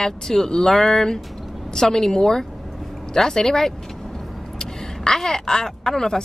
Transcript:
To learn so many more. Did I say that right? I don't know if I